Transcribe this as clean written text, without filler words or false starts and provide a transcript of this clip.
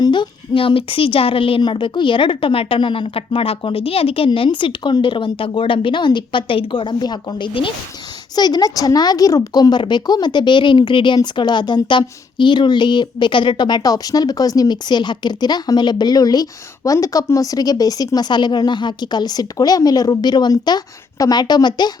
ಒಂದು ಮಿಕ್ಸಿ ಜಾರಲ್ಲಿ ಏನು ಮಾಡಬೇಕು, 2 ಟೊಮ್ಯಾಟೊನ ನಾನು ಕಟ್ ಮಾಡಿ ಹಾಕ್ಕೊಂಡಿದ್ದೀನಿ. ಅದಕ್ಕೆ ನೆನೆಸಿಟ್ಕೊಂಡಿರುವಂಥ ಗೋಡಂಬಿನ ಒಂದು 25 ಗೋಡಂಬಿ ಹಾಕ್ಕೊಂಡಿದ್ದೀನಿ. ಸೊ ಇದನ್ನು ಚೆನ್ನಾಗಿ ರುಬ್ಕೊಂಬರ್ಬೇಕು. ಮತ್ತು ಬೇರೆ ಇಂಗ್ರೀಡಿಯೆಂಟ್ಸ್ಗಳು ಆದಂಥ ಈರುಳ್ಳಿ, ಬೇಕಾದರೆ tomato optional, because ನೀವು ಮಿಕ್ಸಿಯಲ್ಲಿ ಹಾಕಿರ್ತೀರ. ಆಮೇಲೆ ಬೆಳ್ಳುಳ್ಳಿ, 1 ಕಪ್ ಮೊಸರಿಗೆ ಬೇಸಿಕ್ ಮಸಾಲೆಗಳನ್ನ ಹಾಕಿ ಕಲಸಿಟ್ಕೊಳ್ಳಿ. ಆಮೇಲೆ ರುಬ್ಬಿರುವಂಥ ಟೊಮ್ಯಾಟೊ ಮತ್ತು